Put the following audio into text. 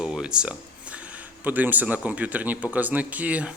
Подивимося на комп'ютерні показники.